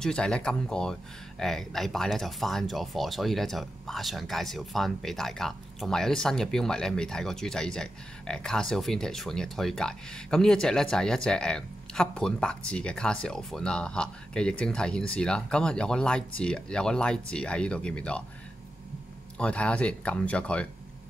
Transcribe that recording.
豬仔咧今個禮拜咧就翻咗貨，所以咧就馬上介紹翻俾大家。同埋有啲新嘅錶迷咧未睇過豬仔呢隻Casio Vintage 款嘅推介。咁呢一隻咧就係一隻黑盤白字嘅 Casio 款啦嚇嘅液晶體顯示啦。咁啊有個 light 字，有個 light 字喺呢度，見唔見到啊？我哋睇下先，撳着佢。